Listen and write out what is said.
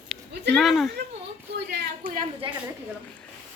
না না। কই যায়, কই রান্ধো জায়গাটা দেখে গেলাম।